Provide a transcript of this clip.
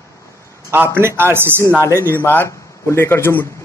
आपने आरसीसी नाले निर्माण को लेकर जो